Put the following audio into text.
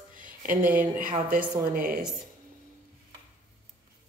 And then how this one is.